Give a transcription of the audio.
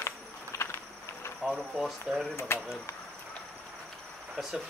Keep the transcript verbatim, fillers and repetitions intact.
Kauno Koht Terry makaken kasep.